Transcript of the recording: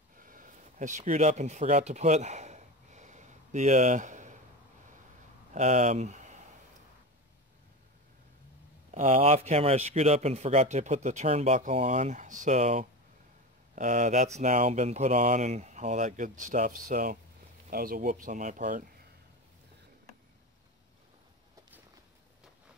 I screwed up and forgot to put the off camera. I screwed up and forgot to put the turnbuckle on, so that's now been put on and all that good stuff. So that was a whoops on my part.